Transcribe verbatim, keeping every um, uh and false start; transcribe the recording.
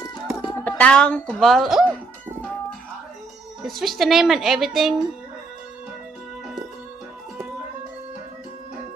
Patang, Kaval. Oh! They switched the name and everything.